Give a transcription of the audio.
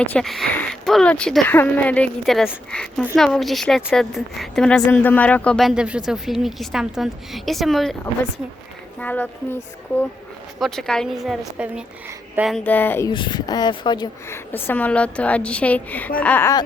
Słuchajcie, po locie do Ameryki teraz znowu gdzieś lecę, tym razem do Maroko, będę wrzucał filmiki stamtąd. Jestem obecnie na lotnisku, w poczekalni, zaraz pewnie będę już wchodził do samolotu, a dzisiaj.